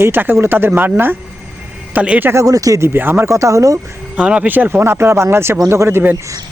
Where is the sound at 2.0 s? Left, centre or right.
Right.